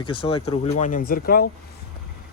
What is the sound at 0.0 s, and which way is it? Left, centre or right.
A man's voice, centre.